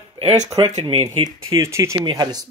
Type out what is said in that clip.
Eris corrected me, and he was teaching me how to